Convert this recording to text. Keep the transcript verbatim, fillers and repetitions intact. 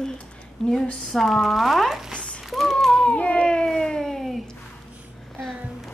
New socks. Yay! Yay! Um.